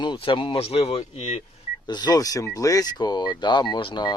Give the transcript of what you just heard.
Ну, це можливо і зовсім близько, да, можна.